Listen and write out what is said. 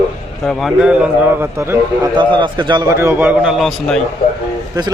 তারা ভান্ডারের লঞ্চ ব্যবহার করতে পারেন। আর তাছাড়া আজকে ঝালকাঠি ও বরগুনার লঞ্চ নাই। তো।